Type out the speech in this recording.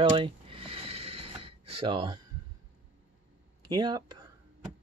Really? So, yep.